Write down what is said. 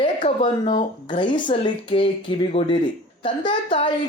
ವಿವೇಕವನ್ನು ಗ್ರಹಿಸಲಿಕ್ಕೆ ಕಿವಿಗೊಡಿರಿ. ತಂದೆ ತಾಯಿ.